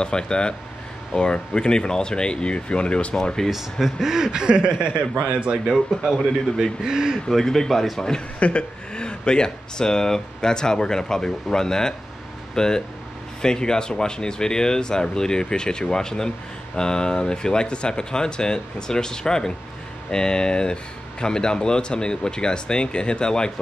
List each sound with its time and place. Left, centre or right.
0.0 s speech: left
3.2 s speech: centre
3.4 s speech: centre; by 5.0 s right
5.7 s speech: centre
6.8 s speech: centre
7.2 s speech: centre
8.4 s speech: left